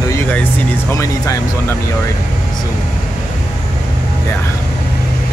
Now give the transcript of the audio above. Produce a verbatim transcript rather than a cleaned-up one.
You guys seen this how many times under me already. So yeah.